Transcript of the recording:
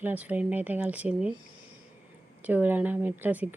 Class friend అయితే కలిసింది. చూడండి ఆమె ఎట్లా సిగ్గు.